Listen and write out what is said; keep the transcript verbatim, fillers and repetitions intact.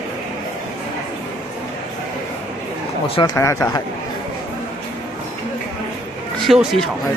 我想睇下就係超市場係。